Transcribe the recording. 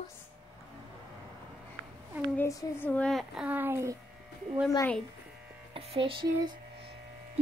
And this is where my fish is.